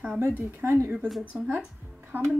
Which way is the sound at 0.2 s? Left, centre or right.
Right.